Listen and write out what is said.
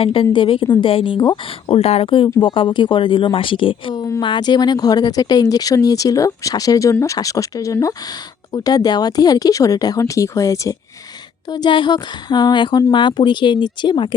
টাইন দেবে, কিন্তু দেয়নি গো, উল্টা আর বকাবকি করে দিল মাসিকে। তো মা যে মানে ঘরে কাছে একটা ইঞ্জেকশন নিয়েছিল শ্বাসের জন্য, শ্বাসকষ্টের জন্য, ওটা দেওয়াতেই আর কি শরীরটা এখন ঠিক হয়েছে। তো যাই হোক, এখন মা পুরি খেয়ে নিচ্ছে, মাকে।